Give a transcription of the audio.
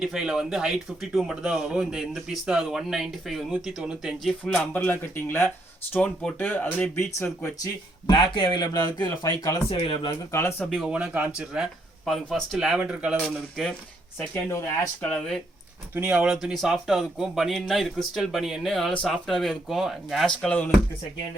ஃபைவ்ல வந்து ஹைட் 52 மட்டும் தான் வரும். இந்த பீஸ் தான் அது 195, 195. ஃபுல் அம்பர்லா கட்டிங்கில் ஸ்டோன் போட்டு அதுலேயே பீட்ஸ் ஒர்க் வச்சு பிளாக் அவைலபிளாக இருக்குது. இதில் ஃபைவ் கலர்ஸ் அவைலபிளாக இருக்குது. கலர்ஸ் அப்படியே ஒவ்வொன்றா காமிச்சிடுறேன் பாருங்க. First lavender colour ஒன்று இருக்குது. செகண்ட் ஒரு ஆஷ் கலரு. துணி அவ்வளோ துணி சாஃப்டாக இருக்கும். பனியன்னா இது கிறிஸ்டல் பனியன், அதனால சாஃப்டாகவே இருக்கும். ஆஷ் கலர் ஒன்று இருக்குது. செகண்ட்.